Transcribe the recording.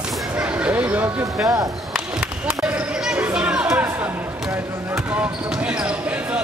There you go, good pass. These guys on that ball coming in.